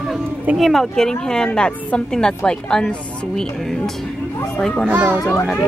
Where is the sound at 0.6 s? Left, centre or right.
Centre.